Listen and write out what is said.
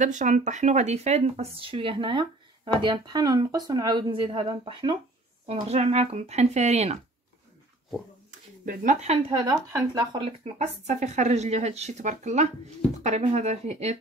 باش غنطحنو غادي يفايد، نقص شوية هنايا، غادي نطحن ونقص ونعاود نزيد هذا نطحنو ونرجع معاكم نطحن فرينه. بعد ما طحنت هذا طحنت الآخر اللي كنت نقصت، صافي خرج لي هذا الشيء تبارك الله. تقريبا هذا فيه.